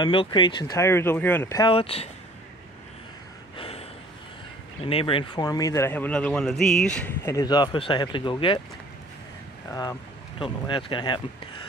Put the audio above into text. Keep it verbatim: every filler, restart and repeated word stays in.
My milk crates and tires over here on the pallets. My neighbor informed me that I have another one of these at his office I have to go get. Um, don't know when that's gonna happen.